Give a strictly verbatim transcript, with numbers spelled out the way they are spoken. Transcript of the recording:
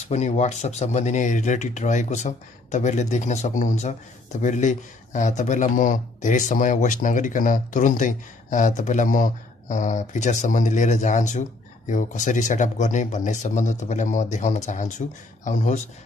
पनि वाट्सएप सम्बन्धी नै रिलेटेड रहेको छ। तपाईहरुले देख्न सक्नुहुन्छ। तपाईहरुले तपाईलाई म धेरै समय वेस्ट नगरिकन तुरुन्तै तपाईलाई म फिचर सम्बन्धी लिएर जान्छु। यो कसरी सेटअप गर्ने भन्ने सम्बन्ध तपाईलाई म देखाउन चाहन्छु। आउनुहोस्।